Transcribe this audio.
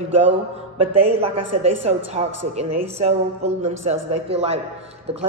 Go. But they, like I said, they so toxic and they so full of themselves. They feel like the